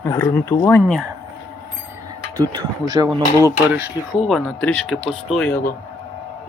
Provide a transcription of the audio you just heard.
Грунтування. Тут вже воно було перешліфовано, трішки постояло.